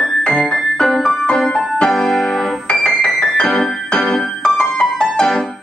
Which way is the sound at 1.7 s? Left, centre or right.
Centre.